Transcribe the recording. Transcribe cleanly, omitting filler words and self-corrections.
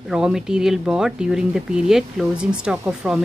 Raw material bought during the period, closing stock of raw